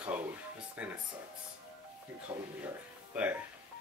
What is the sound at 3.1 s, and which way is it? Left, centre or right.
Speech, centre.